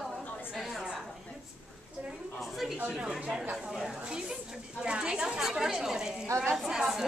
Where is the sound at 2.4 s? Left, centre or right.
Centre.